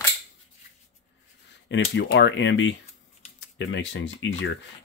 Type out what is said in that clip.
And if you are ambi, it makes things easier.